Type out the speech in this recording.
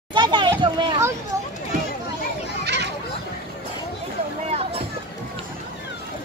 家姐你做咩啊？你做咩啊？